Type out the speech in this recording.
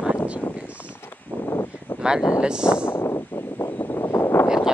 Mancing guys. Males. Akhirnya.